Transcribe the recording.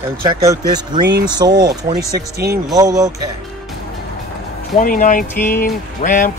And check out this Green Soul 2016 low, low K. 2019 Ram.